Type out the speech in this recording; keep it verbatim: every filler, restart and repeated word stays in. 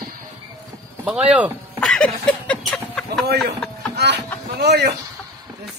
Bangoyo. Mangoyo. Ah, Mangoyo.